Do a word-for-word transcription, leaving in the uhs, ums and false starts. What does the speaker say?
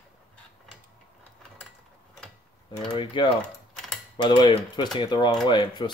There we go. By the way, I'm twisting it the wrong way. I'm twisting.